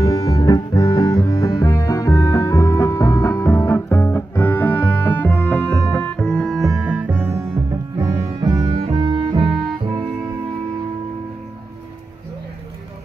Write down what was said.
(no speech)